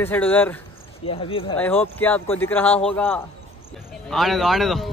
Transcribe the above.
Side उधर ये हबीब है। I hope कि आपको दिख रहा होगा। आने दो, आने दो।